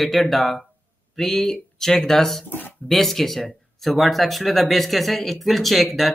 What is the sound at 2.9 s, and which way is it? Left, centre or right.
Speech, centre.